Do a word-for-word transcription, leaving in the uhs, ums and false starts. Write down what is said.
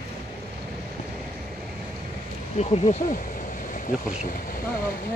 يخرجوا صح؟ يخرجوا.